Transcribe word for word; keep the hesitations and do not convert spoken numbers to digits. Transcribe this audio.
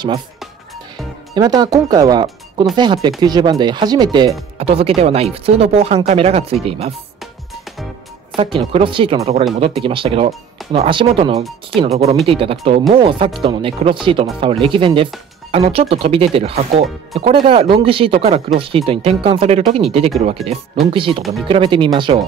します。また今回はこのせんはっぴゃくきゅうじゅうばん台初めて後付けではない普通の防犯カメラがついています。さっきのクロスシートのところに戻ってきましたけど、この足元の機器のところを見ていただくと、もうさっきとのね、クロスシートの差は歴然です。あの、ちょっと飛び出てる箱。これがロングシートからクロスシートに転換されるときに出てくるわけです。ロングシートと見比べてみましょう。